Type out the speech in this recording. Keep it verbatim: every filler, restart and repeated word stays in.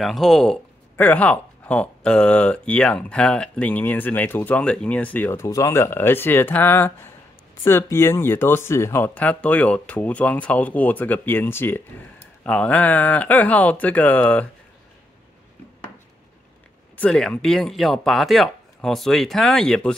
然后二号，哦，呃，一样，它另一面是没涂装的，一面是有涂装的，而且它这边也都是，哦，它都有涂装超过这个边界。好，那二号这个这两边要拔掉，哦，所以它也不。